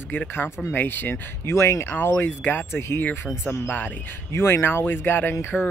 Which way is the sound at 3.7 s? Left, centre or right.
Left.